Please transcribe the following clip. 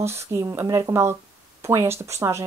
Consegui, a maneira como ela põe esta personagem.